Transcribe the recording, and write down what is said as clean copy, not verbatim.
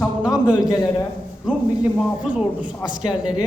Savunan bölgelere Rum Milli Muhafız Ordusu askerleri.